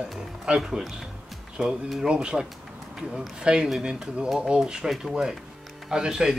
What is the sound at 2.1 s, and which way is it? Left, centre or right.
Speech, centre.